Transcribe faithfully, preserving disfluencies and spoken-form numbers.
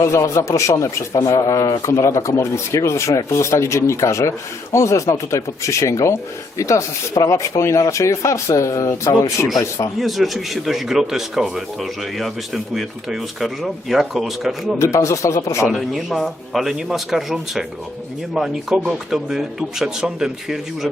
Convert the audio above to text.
Został zaproszony przez pana e, Konrada Komornickiego, zresztą jak pozostali dziennikarze. On zeznał tutaj pod przysięgą i ta sprawa przypomina raczej farsę e, całości No cóż, państwa. Jest rzeczywiście dość groteskowe to, że ja występuję tutaj oskarżony, jako oskarżony. Gdy pan został zaproszony. Ale nie ma, ale nie ma skarżącego. Nie ma nikogo, kto by tu przed sądem twierdził, że